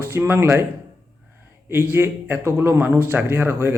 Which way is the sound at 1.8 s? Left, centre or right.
Right.